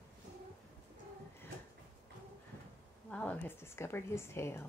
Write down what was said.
Lalo has discovered his tail.